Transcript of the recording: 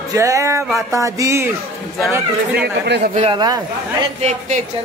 जय माता दी। अरे कपड़े सबसे ज्यादा। अरे देखते चल।